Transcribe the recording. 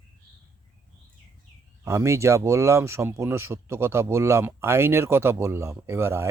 আমি যা বললাম সম্পূর্ণ সত্য কথা বললাম, আইনের কথা বললাম। এবার।